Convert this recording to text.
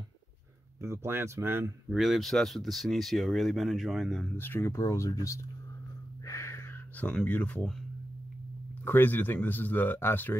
The plants, man. Really obsessed with the Senecio. Really been enjoying them. The string of pearls are just something beautiful. Crazy to think this is the Aster.